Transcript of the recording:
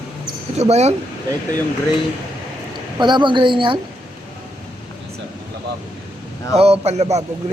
Ito ba yan? Ito yung gray. Wala bang gray niyan? Yes, sir. Lababo. Oo, panlababo. Gray.